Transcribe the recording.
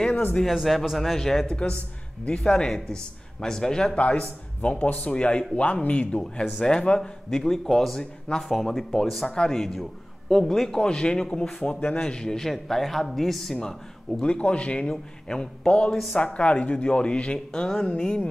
De reservas energéticas diferentes, mas vegetais vão possuir aí o amido, reserva de glicose na forma de polissacarídeo. O glicogênio como fonte de energia. Gente, tá erradíssima. O glicogênio é um polissacarídeo de origem animal.